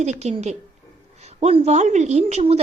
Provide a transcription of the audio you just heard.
இருக்கின்றேன். உன் வாழ்வில் இன்று முதல்.